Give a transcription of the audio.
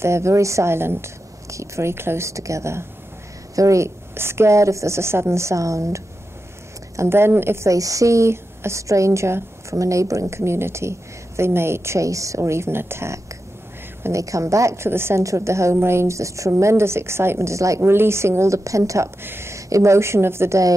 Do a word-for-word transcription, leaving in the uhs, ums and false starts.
They're very silent, keep very close together, very scared if there's a sudden sound. And then if they see a stranger from a neighboring community, they may chase or even attack. When they come back to the center of the home range, there's tremendous excitement. It's like releasing all the pent-up emotion of the day.